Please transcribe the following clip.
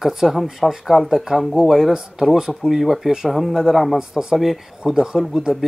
که څه هم سږ کال د کانګو وایرس تر اوسه پورې یوه پېښه هم نه ده رامنځته شوې، خو د خلکو د.